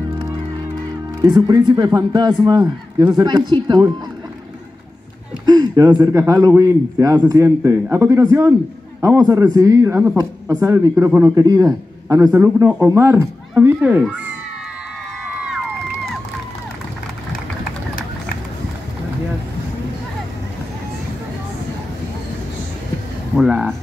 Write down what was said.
Y su príncipe fantasma ya se acerca. Panchito. Uy. Ya se acerca Halloween, ya se siente. A continuación, vamos a recibir, vamos a pasar el micrófono, querida, a nuestro alumno Omar Ramírez. Gracias. Hola.